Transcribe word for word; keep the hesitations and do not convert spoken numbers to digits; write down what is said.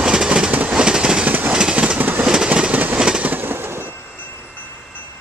(no speech)